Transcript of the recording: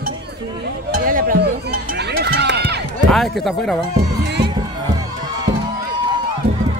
Sí, ya le aplaudió. Ah, es que está afuera, va. Sí. Ah.